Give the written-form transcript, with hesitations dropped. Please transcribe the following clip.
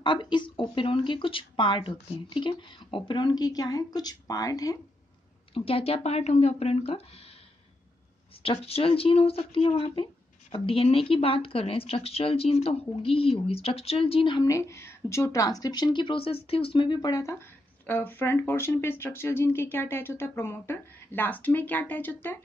अब इस ओपेरॉन के कुछ पार्ट होते हैं, ठीक है। ओपेरॉन के क्या है, कुछ पार्ट है। क्या क्या पार्ट होंगे ओपेरॉन का? स्ट्रक्चरल जीन हो सकती है वहां पे। अब डीएनए की बात कर रहे हैं, स्ट्रक्चरल जीन तो होगी ही होगी। स्ट्रक्चरल जीन हमने जो ट्रांसक्रिप्शन की प्रोसेस थी उसमें भी पढ़ा था। फ्रंट पोर्शन पे स्ट्रक्चरल जीन के क्या अटैच होता है? प्रमोटर। लास्ट में क्या अटैच होता है?